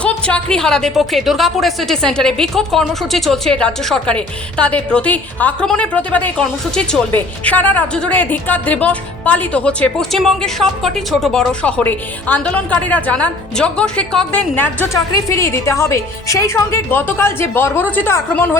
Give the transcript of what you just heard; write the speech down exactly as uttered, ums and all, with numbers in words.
বিক্ষোভ চাকরি হারাদের পক্ষে। দুর্গাপুরের সিটি সেন্টারে বিক্ষোভ কর্মসূচি চলছে রাজ্য সরকারের। তাদের প্রতি আক্রমণের প্রতিবাদে এই কর্মসূচি চলবে। সারা রাজ্য জুড়ে ধিক্কার দিবস পালিত হচ্ছে পশ্চিমবঙ্গের সবকটি ছোট বড় শহরে। আন্দোলনকারীরা জানান, যোগ্য শিক্ষকদের ন্যায্য চাকরি ফিরিয়ে দিতে হবে। সেই সঙ্গে গতকাল যে বর্বরোচিত আক্রমণ।